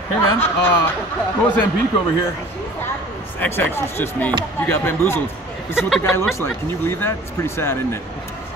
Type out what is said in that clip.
Hey man, Mozambique over here. XX is just me. You got bamboozled. This is what the guy looks like. Can you believe that? It's pretty sad, isn't it?